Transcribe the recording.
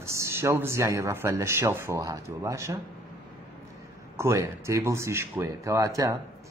Shelves یانی ڕەفە، لە shelf ەوە هاتووە، باشە؟ کۆیە، tables یش کۆیە، کەواتە.